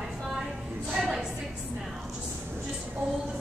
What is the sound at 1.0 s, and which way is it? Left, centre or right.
Speech, centre.